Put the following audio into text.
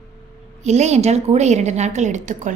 இல்லையென்றால் கூட 2 நாட்கள் எடுத்துக்கொள்.